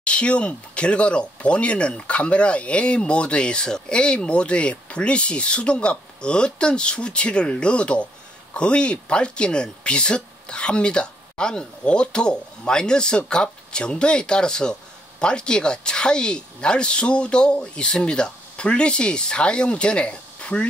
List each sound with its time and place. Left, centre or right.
0.0 s speech: centre